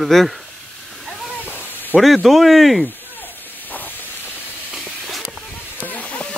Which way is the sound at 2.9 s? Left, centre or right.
Left.